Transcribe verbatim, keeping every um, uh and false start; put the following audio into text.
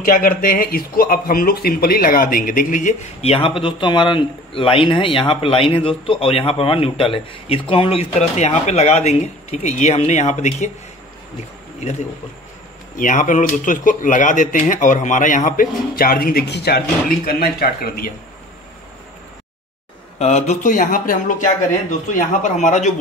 क्या करते हैं, इसको अब हम लोग सिंपली लगा देंगे। देख लीजिए यहाँ पे दोस्तों हमारा लाइन है, यहाँ पे लाइन है दोस्तों, और यहाँ पर हमारा न्यूट्रल है। इसको हम लोग इस तरह से यहाँ पे लगा देंगे, ठीक है। ये हमने यहाँ पे देखिए, देखो इधर देखो ऊपर, यहाँ पे हम लोग दोस्तों इसको लगा देते हैं और हमारा यहाँ पे चार्जिंग देखिए चार्जिंग ब्लिंक करना स्टार्ट कर दिया। दोस्तों यहाँ पर हम लोग क्या करें दोस्तों, यहाँ पर हमारा जो